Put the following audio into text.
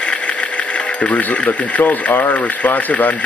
The controls are responsive. I'm